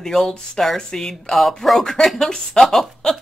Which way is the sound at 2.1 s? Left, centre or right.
Centre.